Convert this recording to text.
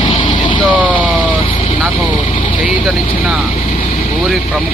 ఎంతో నాకు చేయూతనిచ్చిన ఊరి ప్రముఖ.